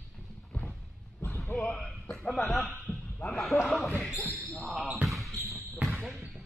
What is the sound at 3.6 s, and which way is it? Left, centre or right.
Basketball bounce, centre.